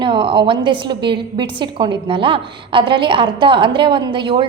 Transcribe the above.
ಒಂದೆಸಲು ಬಿಡಿಸಿಟ್ಕೊಂಡಿದ್ನಲ್ಲ, ಅದರಲ್ಲಿ ಅರ್ಧ ಅಂದರೆ ಒಂದು 7.